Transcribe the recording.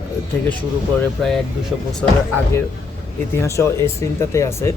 থেকে শুরু করে প্রায় 100-200 বছরের আগের ইতিহাসও এই সিমটাতে আছে।